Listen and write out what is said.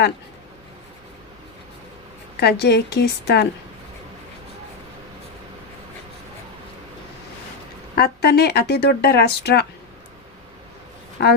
Kazakhstan. 10ನೇ ಅತಿದೊಡ್ಡ ರಾಷ್ಟ್ರ.